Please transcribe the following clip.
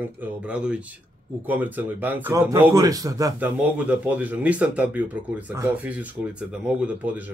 Obradović u Komercijalnoj banci. Kao prokurista, da. Da mogu da podižem, nisam tad bio prokurista, kao fizičko lice, da mogu da podižem.